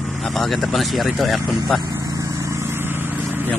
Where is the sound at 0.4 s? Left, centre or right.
Centre.